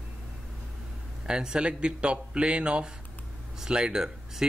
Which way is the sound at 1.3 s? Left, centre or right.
Centre.